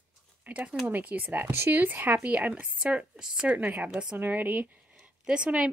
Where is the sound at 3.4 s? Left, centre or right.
Right.